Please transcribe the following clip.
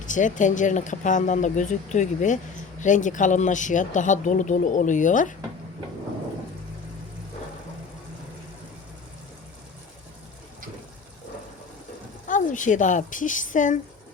Tencerenin kapağından da gözüktüğü gibi rengi kalınlaşıyor. Daha dolu dolu oluyor. Az bir şey daha pişsin.